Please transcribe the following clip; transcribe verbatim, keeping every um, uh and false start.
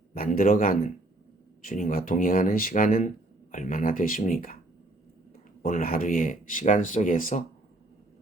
만들어가는 주님과 동행하는 시간은 얼마나 되십니까? 오늘 하루의 시간 속에서.